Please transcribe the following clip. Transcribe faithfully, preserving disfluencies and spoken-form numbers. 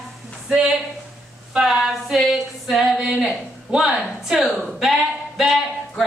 Six, five, six, seven, eight. One, two, back, back, grab.